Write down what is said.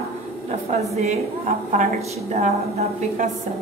Pra fazer a parte da aplicação.